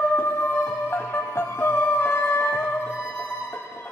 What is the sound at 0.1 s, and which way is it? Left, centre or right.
Music, left.